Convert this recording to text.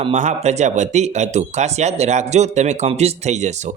મહાપ્રજાપતિ હતું. ખાસ યાદ રાખજો, તમે કન્ફ્યુઝ થઈ જશો.